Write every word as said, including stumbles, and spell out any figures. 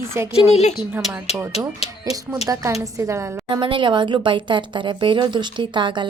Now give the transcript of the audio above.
ಈಸಿಯಾಗಿ ಒಂದು ಟೀಮ್ನ ಮಾಡ್ಬೋದು. ಎಷ್ಟು ಮುದ್ದಾಗಿ ಕಾಣಿಸ್ತಿದ್ದಾಳಲ್ವ? ನಮ್ಮನೇಲಿ ಯಾವಾಗಲೂ ಬೈತಾ ಇರ್ತಾರೆ, ಬೇರೆಯವ್ರ ದೃಷ್ಟಿ ತಾಗಲ್ಲ.